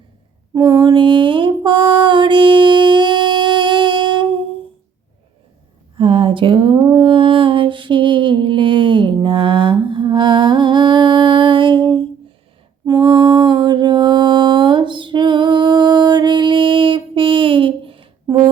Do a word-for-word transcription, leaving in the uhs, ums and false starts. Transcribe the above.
মনে পড়ে। আজও আসিলে না হায়, মোর অশ্রুর লিপি।